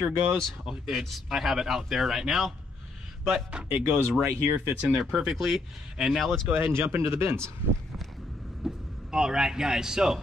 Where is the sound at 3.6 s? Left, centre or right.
Right.